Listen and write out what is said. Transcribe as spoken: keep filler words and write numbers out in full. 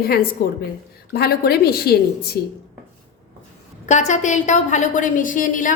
Enhance করবে। ভালো করে মিশিয়ে নিচ্ছি। কাঁচা তেলটাও ভালো করে মিশিয়ে নিলাম।